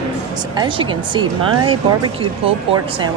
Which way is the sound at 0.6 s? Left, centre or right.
Centre.